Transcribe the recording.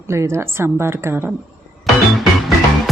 లేదా సంబార్ కారం.